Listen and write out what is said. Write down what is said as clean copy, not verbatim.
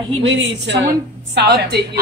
We need to someone stop him. Update you.